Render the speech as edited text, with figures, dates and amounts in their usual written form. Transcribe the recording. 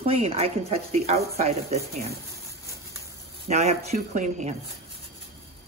Clean, I can touch the outside of this hand. Now I have two clean hands.